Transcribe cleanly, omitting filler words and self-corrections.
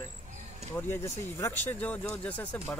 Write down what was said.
और ये जैसे वृक्ष जो जो जैसे जैसे बढ़।